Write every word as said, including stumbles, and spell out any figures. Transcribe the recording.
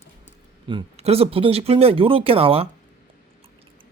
음. 그래서 부등식 풀면 요렇게 나와.